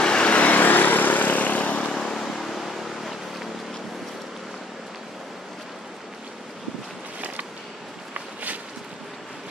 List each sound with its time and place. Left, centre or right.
0.0 s vehicle: left
0.6 s vehicle: left
1.9 s vehicle: centre
8.1 s a sound: right